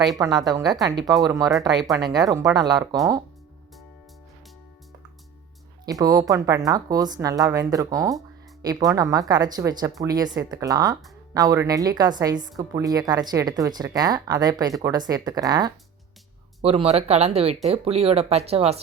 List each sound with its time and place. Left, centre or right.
0.2 s a woman's voice: centre
1.5 s speech: centre
2.0 s a woman's voice: centre
5.8 s a woman's voice: centre